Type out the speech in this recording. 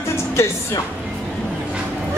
Petite question.